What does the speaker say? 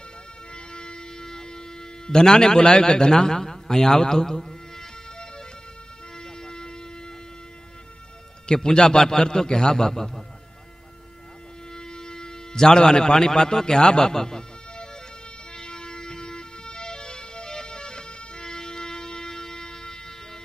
ધનાને બોલાવ્યો કે ધના, અહીંયા આવતો. કે પૂજા પાઠ કરતો? કે હા બાપુ. ઝાડવાને પાણી પાતો? કે હા બાપુ.